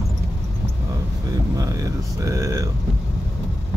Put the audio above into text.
Ave Maria do céu.